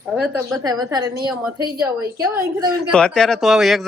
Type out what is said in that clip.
હવે તો બધા વધારે નિયમો થઈ ગયા હોય. કેવા અંકિતાબેન? તો અત્યારે તો હવે એક.